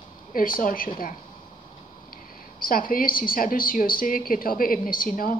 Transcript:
ارسال شدن. صفحه 333 کتاب ابن سینا.